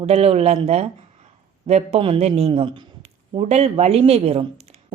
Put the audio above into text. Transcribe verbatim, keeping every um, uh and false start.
உடலில் உள்ள அந்த வெப்பம் வந்து நீங்கும். உடல் வலிமை பெறும்.